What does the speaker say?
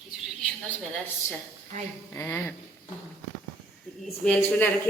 খিচুড়ির কি সুন্দর স্মেল আসছে। হ্যাঁ, স্মেল শুনে আর।